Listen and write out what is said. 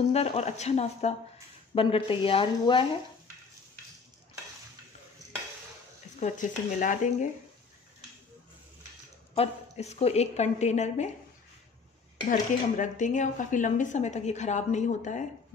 सुंदर और अच्छा नाश्ता बनकर तैयार हुआ है। इसको अच्छे से मिला देंगे और इसको एक कंटेनर में भर के हम रख देंगे और काफ़ी लंबे समय तक ये ख़राब नहीं होता है।